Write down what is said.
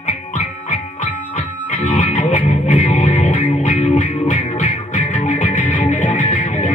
(no speech)